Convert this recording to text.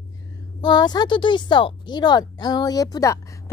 사두도 있어. 이런, 예쁘다.